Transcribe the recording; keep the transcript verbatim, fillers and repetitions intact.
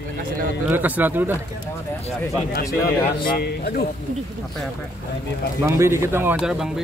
Udah kasih lihat dulu dah. Aduh. Apa ya, apa? Bang B dikit dong wawancara Bang B.